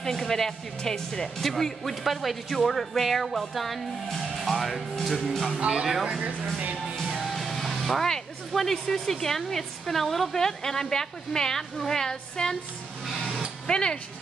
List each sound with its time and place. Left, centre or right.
0.0 s a woman's voice: centre
5.3 s a woman's voice: centre
7.2 s music: centre
8.1 s a woman's voice: centre
13.7 s speech: left